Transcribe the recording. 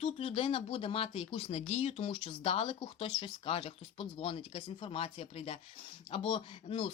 Тут людина буде мати якусь надію, тому що здалеку хтось щось скаже, хтось подзвонить, якась інформація прийде. Або, ну,